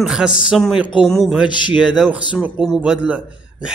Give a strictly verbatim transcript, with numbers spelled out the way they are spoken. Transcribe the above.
خاصهم يقوموا بهذا الشيء هذا وخاصهم يقوموا بهذا.